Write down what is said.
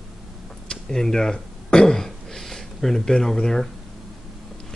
And they're in a bin over there.